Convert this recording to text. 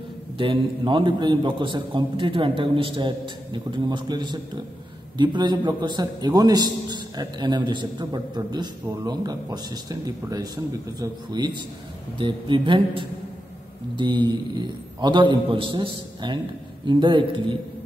Then non-depolarizing blockers are competitive antagonists at nicotinic muscular receptor. Depolarizing blockers are agonists at NM receptor but produce prolonged or persistent depolarization, because of which they prevent the other impulses and indirectly